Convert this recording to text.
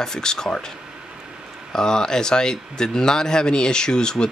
Graphics card. As I did not have any issues with